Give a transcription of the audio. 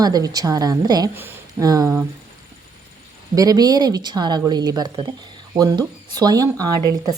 ವಿಚಾರ ಅಂದರೆ ಬೇರೆ ಬೇರೆ ವಿಚಾರಗಳು ಇಲ್ಲಿ ಬರ್ತದೆ. ಒಂದು ಸ್ವಯಂ ಆಡಳಿತ.